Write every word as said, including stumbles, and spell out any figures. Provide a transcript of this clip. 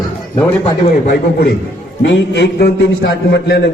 नवरे पाठीमागे, बायको पुढे. मी एक, दोन, तीन स्टार्ट म्हटल्यानंतर.